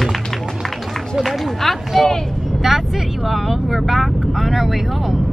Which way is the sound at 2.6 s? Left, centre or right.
Centre.